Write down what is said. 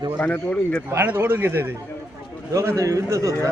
पाण्यात ओढून घेतलं. पाण्यात ओढून घेते ते दोघांचं युद्धच होतं.